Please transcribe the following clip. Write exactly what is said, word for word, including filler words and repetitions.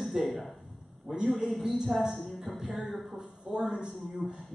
Data. When you A B test and you compare your performance and you